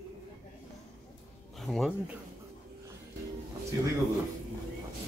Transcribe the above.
What? It's illegal to.